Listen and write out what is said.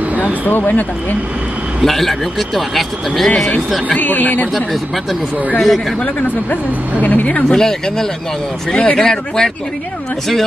No, estuvo bueno también. El avión que te bajaste también, me saliste de acá por la puerta principal también fue verídica. El vuelo que nos compraste, porque nos vinieron. Fui la dejé en el, no, fui la dejé en el aeropuerto. Ese video.